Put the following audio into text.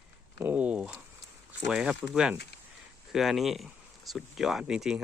โอ้ สวยครับเพื่อนๆ เครือนี้สุดยอดจริงๆ